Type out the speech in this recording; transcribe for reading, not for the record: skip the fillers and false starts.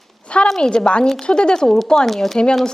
사람이 이제 많이 초대돼서 올 거 아니에요. 데미아노스.